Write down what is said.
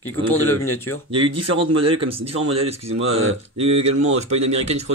Qui coupent de la miniature. Il y a eu différents modèles comme différents modèles, excusez-moi. Ouais. Il y a eu également, je sais pas, une américaine, je crois.